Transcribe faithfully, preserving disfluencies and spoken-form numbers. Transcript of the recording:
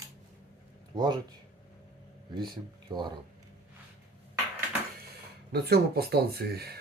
Важить вісім кілограмів. На цьому по станції.